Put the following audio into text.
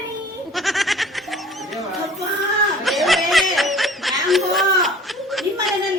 ಅಬ್ಬಾ, ದೇವ್ರೇ, ಮ್ಯಾಂಗೋ. ನಿಮ್ಮ ಮನೆಯಲ್ಲಿ.